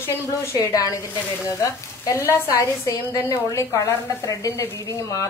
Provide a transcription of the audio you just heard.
Blue ഷെയ്ഡാണ് ഇതിന്റെ വരുന്നത്. എല്ലാ സാരി സെയിം തന്നെ, ഓൺലി കളറിന്റെ ത്രെഡിന്റെ വീവിങ് മാത്രം.